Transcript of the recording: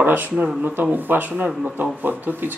পড়াশোনার অন্যতম, উপাসনার অন্যতম পদ্ধতি।